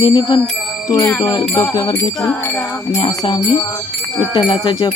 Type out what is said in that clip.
तिने पण तुळस डोक्यावर घेतली आणि असं आम्ही विठ्ठलाचा जप.